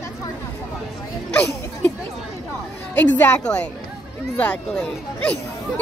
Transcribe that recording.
That's hard not to love, right? He's basically a dog. Exactly. Exactly.